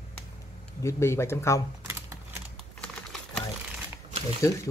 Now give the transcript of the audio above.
USB 3.0. Rồi, để trước.